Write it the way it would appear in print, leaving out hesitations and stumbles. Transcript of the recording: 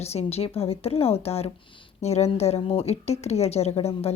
దర్శించి పవిత్రులవుతారు. నిరంతరము ఇట్టి క్రియ జరగడం వల్ల.